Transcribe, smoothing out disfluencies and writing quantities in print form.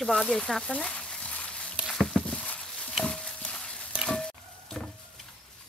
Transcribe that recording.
ច្របល់វាឲ្យសព្វទៅណា។